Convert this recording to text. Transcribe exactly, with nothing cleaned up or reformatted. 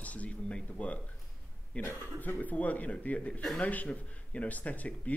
Has even made the work. You know, if, if a work, you know, the, if the notion of, you know, aesthetic beauty.